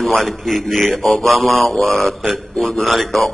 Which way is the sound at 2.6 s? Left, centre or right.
Centre.